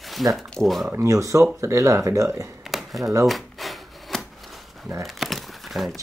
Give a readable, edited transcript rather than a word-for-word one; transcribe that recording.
Đặt của nhiều shop, đấy là phải đợi khá là lâu. Này, cái này.